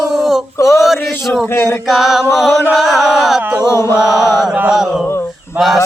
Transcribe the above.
করি সুখের কামনা, তোমার ভালো।